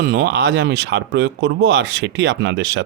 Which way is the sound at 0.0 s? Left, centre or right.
Right.